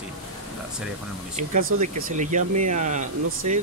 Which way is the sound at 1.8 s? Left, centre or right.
Right.